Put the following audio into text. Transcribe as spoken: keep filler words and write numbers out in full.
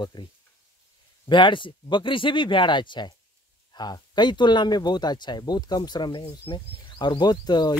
बकरी भेड़ से, बकरी से भी भेड़ अच्छा है। हाँ, कई तुलना में बहुत अच्छा है, बहुत कम श्रम है उसमें और बहुत।